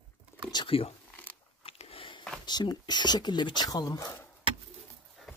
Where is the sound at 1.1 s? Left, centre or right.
Left.